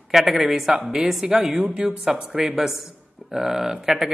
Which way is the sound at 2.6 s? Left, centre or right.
Centre.